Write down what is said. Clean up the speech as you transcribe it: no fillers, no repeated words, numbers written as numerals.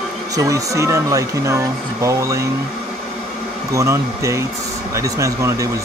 So we see them like, you know, bowling, going on dates. Like this man's going on a date with his